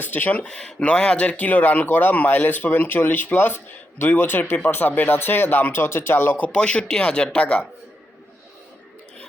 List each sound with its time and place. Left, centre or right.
0.0 s speech: left
0.4 s speech: centre; by 6.5 s left
6.5 s speech: centre